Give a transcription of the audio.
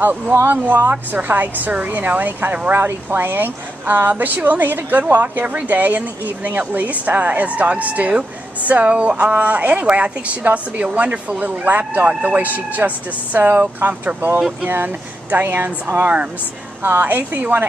Long walks or hikes or, you know, any kind of rowdy playing. But she will need a good walk every day in the evening at least, as dogs do. So anyway, I think she'd also be a wonderful little lap dog, the way she just is so comfortable in Diane's arms. Anything you want to